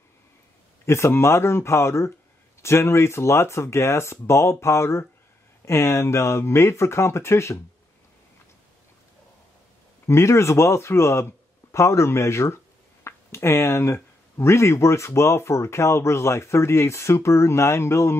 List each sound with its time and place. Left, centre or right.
0.8 s speech: left
10.0 s speech: left